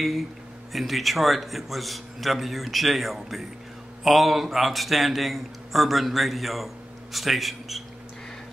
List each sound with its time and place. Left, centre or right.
0.7 s a man's voice: centre